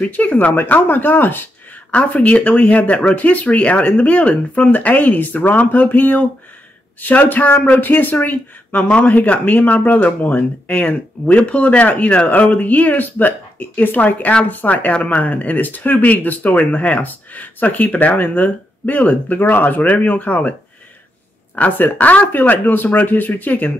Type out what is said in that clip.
Chickens. I'm like, oh my gosh, I forget that we have that rotisserie out in the building from the 80s, the Ron Popeil Showtime rotisserie. My mama had got me and my brother one, and we'll pull it out, you know, over the years, but it's like out of sight, out of mind, and it's too big to store in the house. So I keep it out in the building, the garage, whatever you want to call it. I said, I feel like doing some rotisserie chicken.